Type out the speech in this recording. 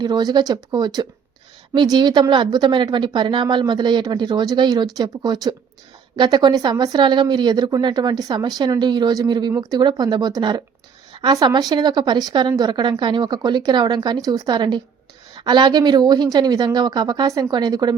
రోజుగా చెప్పుకోవచ్చు. మీ జీవితంలో అద్భుతమైనటువంటి పరిణామాలు మొదలయ్యేటువంటి రోజుగా ఈరోజు చెప్పుకోవచ్చు. గత కొన్ని సంవత్సరాలుగా మీరు ఎదుర్కొన్నటువంటి సమస్య నుండి ఈరోజు మీరు విముక్తి కూడా పొందబోతున్నారు. ఆ సమస్య అనేది ఒక పరిష్కారం దొరకడం కానీ, ఒక కొలిక్కి రావడం కానీ చూస్తారండి. అలాగే మీరు ఊహించని విధంగా ఒక అవకాశం అనేది కూడా.